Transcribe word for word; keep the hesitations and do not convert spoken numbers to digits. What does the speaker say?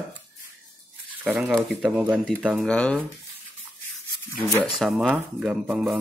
Sekarang kalau kita mau ganti tanggal juga sama, gampang banget.